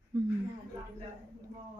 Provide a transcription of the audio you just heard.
Yeah, they do that.